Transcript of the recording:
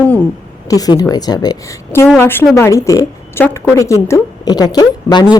Tiffin হয়ে যাবে। কেউ আসলো বাড়িতে, চট করে কিন্তু এটাকে বানিয়ে।